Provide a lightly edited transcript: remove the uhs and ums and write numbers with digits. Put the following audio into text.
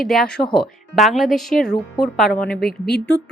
দেয়া সহ বাংলাদেশের রূপপুর পারমাণবিক বিদ্যুৎ।